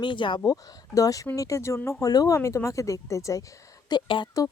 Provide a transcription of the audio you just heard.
আমি যাব, 10 মিনিটের জন্য হলেও আমি তোমাকে দেখতে চাই। তো এত।